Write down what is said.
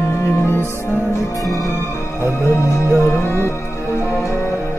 に咲く花になろう。